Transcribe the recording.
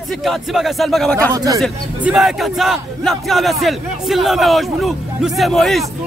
Ti kat, ti bagay sa, nou pa ka traverse. Ti bagay kat sa, n ap travèse l. Si l lanmè wouj pou nou, nou se Moyiz.